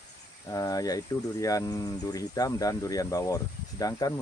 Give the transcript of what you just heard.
yaitu durian duri hitam dan durian bawor. Sedangkan